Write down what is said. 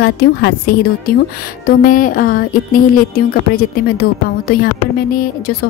लगाती हूँ, हाथ से ही धोती हूँ। तो मैं इतने ही लेती हूँ कपड़े जितने मैं धो पाऊँ। तो यहाँ पर मैंने जो